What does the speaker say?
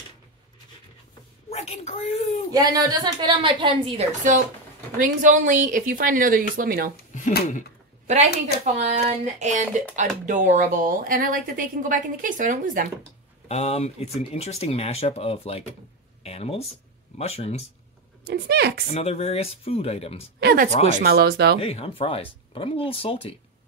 Wrecking Crew! Yeah, no, it doesn't fit on my pens either. So, rings only. If you find another use, let me know. But I think they're fun and adorable. And I like that they can go back in the case so I don't lose them. It's an interesting mashup of, like, animals, mushrooms, and snacks. And other various food items. Yeah, that's Squishmallows, though. Hey, I'm fries, but I'm a little salty.